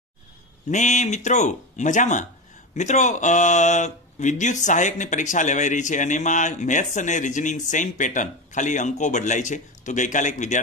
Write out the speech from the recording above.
ને મિત્રો, મજામાં? મિત્રો, વિદ્યુત સહાયકની પરીક્ષા લેવાઈ રહી છે અને એમાં મેથ્સ અને reasoning same pattern, ખાલી અંકો બદલાય છે. તો ગઈકાલે એક વિદ્યાર્થી